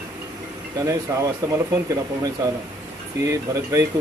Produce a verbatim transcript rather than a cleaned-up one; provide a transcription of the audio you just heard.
त्याने सहा वाजता मला फोन केला, पावणे सहाला, की भरतभाई तू.